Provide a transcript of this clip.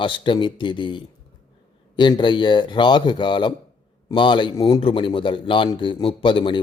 அஷ்டமி திதி. இன்றைய ராகு காலம் மாலை 3 மணி முதல் 4:30 மணி.